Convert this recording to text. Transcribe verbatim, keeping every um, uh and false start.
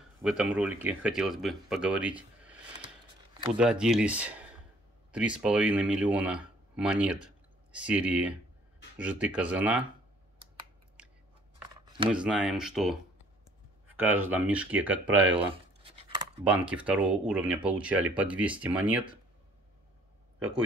В этом ролике хотелось бы поговорить, куда делись три с половиной миллиона монет серии Жеты Казына. Мы знаем, что в каждом мешке, как правило, банки второго уровня получали по двести монет. Какой